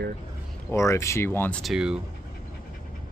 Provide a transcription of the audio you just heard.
Or if she wants to.